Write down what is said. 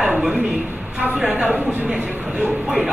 文明，它虽然在物质面前可能有退让。